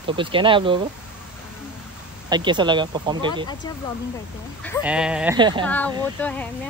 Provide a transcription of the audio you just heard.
तो कुछ कहना है आप लोगों को? लाइक कैसा लगा परफॉर्म करके? अच्छा व्लॉगिंग करते हैं। हाँ वो तो है, मैं।